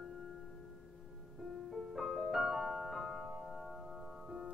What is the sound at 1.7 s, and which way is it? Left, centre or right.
Music, centre.